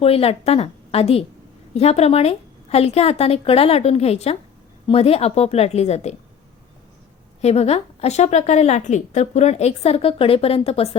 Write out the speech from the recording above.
पोळी लाटताना आधी ह्याप्रमाणे हलक्या हाताने कडा लाटून घ्यायच्या, मध्ये आपोआप लाटली जाते. हे बघा, अशा प्रकारे लाटली तर पुरण एकसारखं कडेपर्यंत पसरतं.